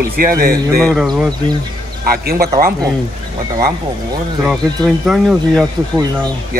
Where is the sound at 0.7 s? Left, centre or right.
Centre.